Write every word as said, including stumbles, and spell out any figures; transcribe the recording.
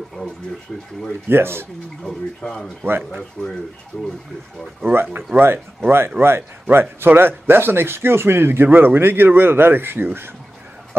Of your situation. Yes. Of, of retirement. Right. So that's where the stewardship part comes Right, right, right, right, right. So that, that's an excuse we need to get rid of. We need to get rid of that excuse.